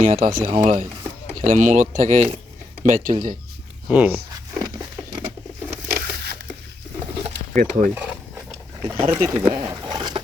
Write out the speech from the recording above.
নিয়ত আছে হামলায় খেলে মূলত থেকে ব্যাচ চলছে। থই। ধারতে তো।